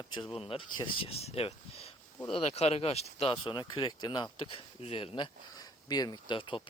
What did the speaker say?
Yapacağız, bunları keseceğiz. Evet. Burada da karıgı açtık. Daha sonra kürekle ne yaptık? Üzerine bir miktar toprak.